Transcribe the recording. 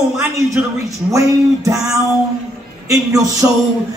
I need you to reach way down in your soul.